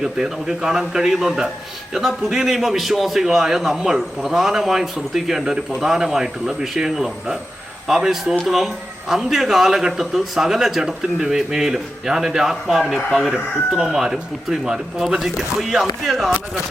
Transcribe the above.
നമുക്ക് കാണാൻ കഴിയുന്നുണ്ട്. എന്നാൽ പുതിയ നിയമ വിശ്വാസികളായ നമ്മൾ പ്രധാനമായും ശ്രദ്ധിക്കേണ്ട ഒരു പ്രധാനമായിട്ടുള്ള വിഷയങ്ങളുണ്ട്. ആമേൻ, സ്തോത്രം. അന്ത്യകാലഘട്ടത്തിൽ സകല ജഡത്തിന്റെ മേലും ഞാൻ എന്റെ ആത്മാവിനെ പകരും, പുത്രന്മാരും പുത്രിമാരും പ്രവചിക്കും. അപ്പോൾ ഈ അന്ത്യകാലഘട്ടം.